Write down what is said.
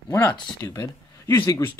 We're not stupid. You just think we're stupid.